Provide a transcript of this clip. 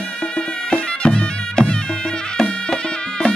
(no speech)